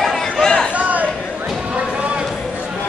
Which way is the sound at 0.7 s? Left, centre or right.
Right.